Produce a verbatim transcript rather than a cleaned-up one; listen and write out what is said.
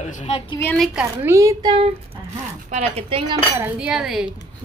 Aquí viene carnita. Ajá. Para que tengan para el día de,